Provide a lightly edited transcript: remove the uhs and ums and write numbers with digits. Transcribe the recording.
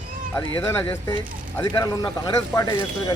అది ఏదైనా చేస్తే అధికారంలో ఉన్న కాంగ్రెస్ పార్టీ చేస్తుంది.